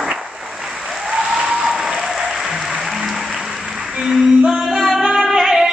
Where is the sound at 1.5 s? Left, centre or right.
Centre.